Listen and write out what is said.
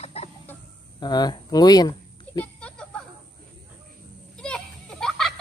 Nah, tungguin.